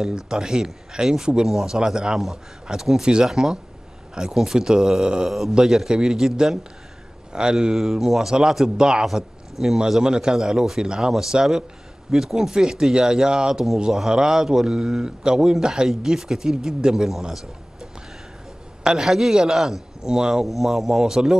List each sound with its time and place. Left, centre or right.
0.0 s a man's voice: centre
7.7 s a man's voice: centre
9.0 s a man's voice: centre
18.9 s a man's voice: centre
20.4 s a man's voice: centre